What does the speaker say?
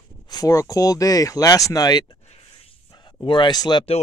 For a cold day last night where I slept, it